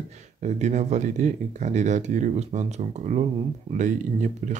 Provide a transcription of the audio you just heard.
dina valider candidature Ousmane Sonko. Loolu moom lay ñëpp di.